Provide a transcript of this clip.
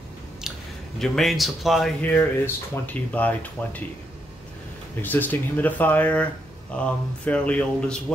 And your main supply here is 20 by 20. Existing humidifier, fairly old as well.